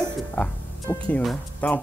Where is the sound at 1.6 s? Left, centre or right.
Left.